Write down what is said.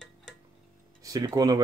Силиконовая.